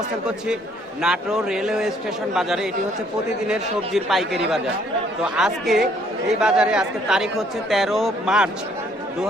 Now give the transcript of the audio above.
অবস্থান করছি Natore railway station বাজারে। এটি হচ্ছে প্রতিদিনের সবজির পাইকারি বাজার। তো আজকে এই বাজারে আজকে তারিখ হচ্ছে 13 মার্চ।